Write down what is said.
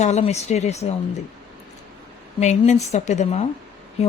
చాలా మిస్టీరియస్గా ఉంది. మెయింటెనెన్స్ తప్పిదమా?